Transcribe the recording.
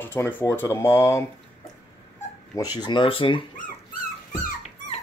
24 to the mom when she's nursing.